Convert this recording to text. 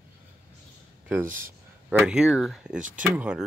Because right here is 200.